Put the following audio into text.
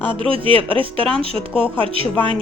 Друзі, ресторан швидкого харчування.